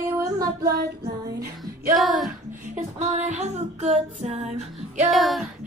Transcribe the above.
You in my bloodline, yeah. Just wanna have a good time, yeah.